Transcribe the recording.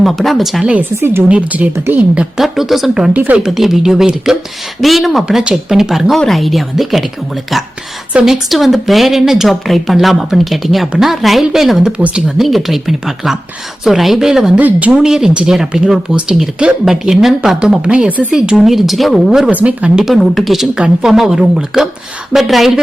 அப்படின்னா நம்ம சேனல்ல SSC junior engineer பத்தி இன்டெப்தா 2025 பத்திய வீடியோவே இருக்கு. வேணும் அப்படின்னா செக் பண்ணி பாருங்க, ஒரு ஐடியா வந்து கிடைக்கும் உங்களுக்கு. ஸோ நெக்ஸ்ட் வந்து வேற என்ன ஜாப் ட்ரை பண்ணலாம் அப்படின்னு கேட்டீங்க அப்படின்னா ரயில்வேல வந்து போஸ்டிங் வந்து நீங்க ட்ரை பண்ணி பார்க்கலாம். ஸோ ரயில்வேல வந்து ஜூனியர் இன்ஜினியர் அப்படிங்கிற ஒரு போஸ்டிங் இருக்கு. பட் என்னன்னு பார்த்தோம் அப்படின்னா SSC junior engineer ஒவ்வொரு வருஷமே கண்டிப்பா நோட்டிபிகேஷன் கன்ஃபார்மா வரும் உங்களுக்கு. But railway